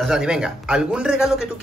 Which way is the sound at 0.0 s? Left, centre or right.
Centre.